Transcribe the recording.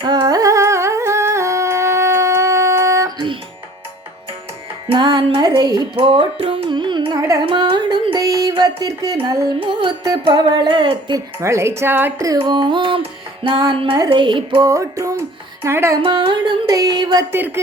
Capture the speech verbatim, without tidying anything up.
ஆ நான் மறை போற்றும் நடமாடும் தெய்வத்திற்கு நல்மூத்து பவளத்தில் வளை சாற்றுவோம். நான் மறை போற்றும் நடமாடும் தெய்வத்திற்கு.